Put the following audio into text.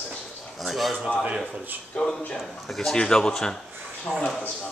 2 hours worth of video footage. Go to the gym. I can see your double chin. Tone up the stomach.